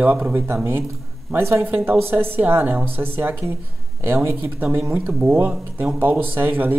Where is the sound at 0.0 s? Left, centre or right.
Right.